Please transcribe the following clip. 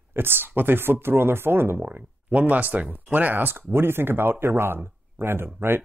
It's what they flip through on their phone in the morning. One last thing. When I ask, what do you think about Iran? Random, right?